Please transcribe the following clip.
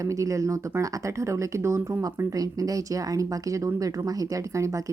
आम्ही दिलेलं नव्हतं. पण आता ठरवलं की 2 रूम आपण रेंटने द्यायचे आणि बाकीचे 2 बेडरूम आहेत त्या ठिकाणी बाकी.